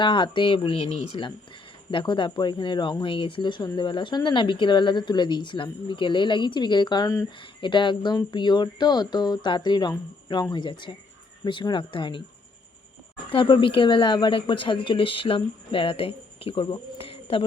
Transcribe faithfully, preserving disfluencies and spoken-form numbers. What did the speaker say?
হাতে বুলিয়ে নিয়েছিলাম। দেখো তারপর এখানে রং হয়ে গেছিলো সন্ধেবেলা, সন্ধে না বিকেলবেলাতে তুলে দিয়েছিলাম, বিকেলেই লাগিয়েছি বিকেলে, কারণ এটা একদম পিওর তো, তো তাড়াতাড়ি রং রং হয়ে যাচ্ছে, বেশিক্ষণ রাখতে হয়নি। তারপর বিকেলবেলা আবার একবার ছাদে চলে এসেছিলাম বেড়াতে, কী করবো। তারপর।